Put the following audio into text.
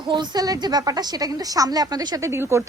হোলসেলের যে ব্যাপারটা সেটা কিন্তু সামলে আপনাদের সাথে ডিল করতে।